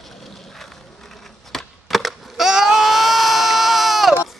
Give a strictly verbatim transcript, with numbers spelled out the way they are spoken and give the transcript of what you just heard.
Oh!